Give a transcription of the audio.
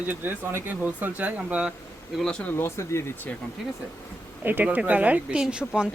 যে ড্রেস অনেকে হোলসেল চাই, আমরা এগুলো আসলে লসে দিয়ে দিচ্ছি এখন, ঠিক আছে? এটা একটা কালার, 350।